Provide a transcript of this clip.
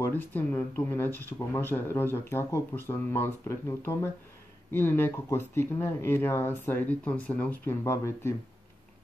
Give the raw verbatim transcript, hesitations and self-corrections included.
Koristim, tu mi najčešće pomaže rođak Jakov, pošto je on malo spretniji u tome, ili neko ko stigne, jer ja sa editom se ne uspijem baviti.